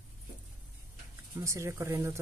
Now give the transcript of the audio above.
Vamos a ir recorriendo